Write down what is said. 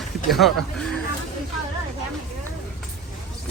เดี๋ยว